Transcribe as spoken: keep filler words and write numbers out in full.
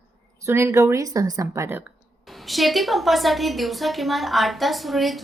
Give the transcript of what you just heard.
सुनील गवळी, सहसंपादक. शेतीपंपासाठी दिवसा किमान आठ तास सुरळीत.